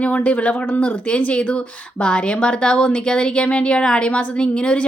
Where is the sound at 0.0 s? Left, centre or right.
Left.